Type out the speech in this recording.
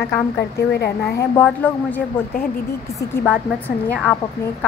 काम करते हुए रहना है। बहुत लोग मुझे बोलते हैं दीदी किसी की बात मत सुनिए, आप अपने